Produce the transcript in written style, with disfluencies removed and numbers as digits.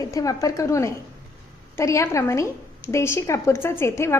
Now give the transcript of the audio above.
येथे वापर करू नये. तर याप्रमाणे देशी कापूरचाच येथे वापर.